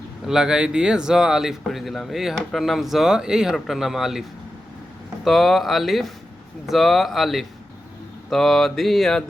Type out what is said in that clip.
লাগাই দিয়ে জ আলিফ করে দিলাম। এই হরফটার নাম জ, এই হরফটার নাম আলিফ। ত আলিফ, জ আলিফ, ত দিয়া।